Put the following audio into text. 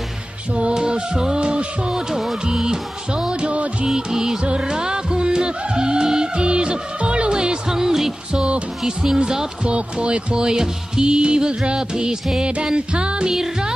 So, so, so Georgie, so Georgie is a raccoon. He is always hungry, so he sings out koi, koi, koi. He will rub his head and tummy rub.